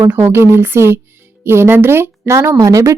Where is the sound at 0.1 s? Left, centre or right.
Right.